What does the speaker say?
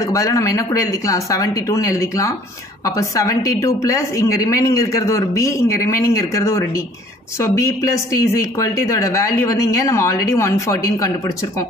அதுக்கு பதிலாக நம்ம என்ன கூட எழுதிக்கலாம்? 72ன்னு எழுதிக்கலாம். அப்போ 72 ப்ளஸ் இங்கே ரிமைனிங் இருக்கிறது ஒரு பி, இங்கே ரிமைனிங் இருக்கிறது ஒரு D. So B plus D is equal to இதோட வேல்யூ வந்து இங்கே நம்ம ஆல்ரெடி 140ன்னு கண்டுபிடிச்சிருக்கோம்.